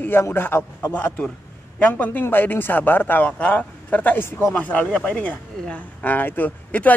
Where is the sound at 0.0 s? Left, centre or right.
Left.